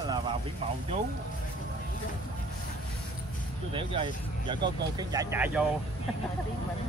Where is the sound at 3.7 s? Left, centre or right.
Centre.